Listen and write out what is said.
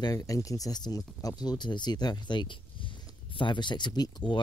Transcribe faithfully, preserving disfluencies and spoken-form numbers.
Very inconsistent with uploads. It's either like five or six a week or